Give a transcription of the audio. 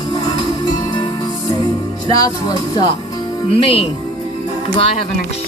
That's what's up. Me. Because I have an